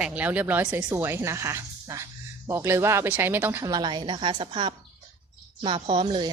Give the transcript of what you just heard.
แต่งแล้วเรียบร้อยสวยๆนะคะนะบอกเลยว่าเอาไปใช้ไม่ต้องทำอะไรนะคะ สภาพ มาพร้อมเลย